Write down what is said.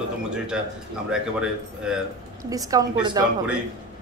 মজুরিটা আমরা একেবারে ডিসকাউন্ট করে দেওয়া হবে। ডিসকাউন্ট করেই।